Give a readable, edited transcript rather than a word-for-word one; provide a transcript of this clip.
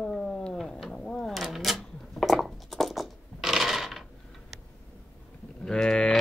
And a 1.